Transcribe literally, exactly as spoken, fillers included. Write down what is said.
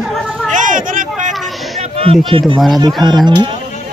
देखिए दोबारा दिखा रहा हूँ।